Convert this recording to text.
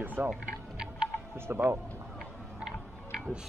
Itself. Just about. This.